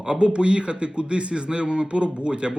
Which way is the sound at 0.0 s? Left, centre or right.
Right.